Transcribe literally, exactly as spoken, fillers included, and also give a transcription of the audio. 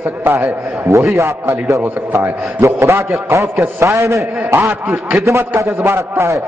सकता है, वही आपका लीडर हो सकता है। जो खुदा के खौफ के साए में आपकी खिदमत का जज्बा रखता है।